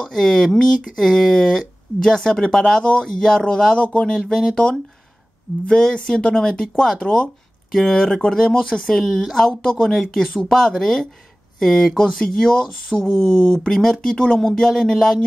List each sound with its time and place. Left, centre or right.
0.1 s speech: centre
7.7 s speech: centre
8.3 s speech: centre
8.9 s speech: centre
9.5 s speech: centre
14.1 s speech: centre
14.4 s speech: centre